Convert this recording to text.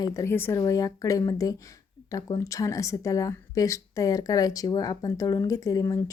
तर हे सर्व या कढईमध्ये टाकून छान असं त्याला पेस्ट तयार करायची व आपण तळून घेतलेली.